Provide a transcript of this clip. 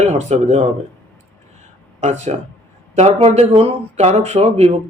হোয়াটসঅ্যাপে দেওয়া হবে। আচ্ছা, তারপর দেখুন কারক সহ বিভক্তি।